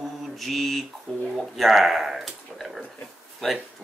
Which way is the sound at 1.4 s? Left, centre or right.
Centre.